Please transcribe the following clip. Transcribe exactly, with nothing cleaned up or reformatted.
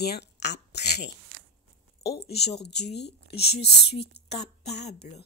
Après. Aujourd'hui, je suis capable.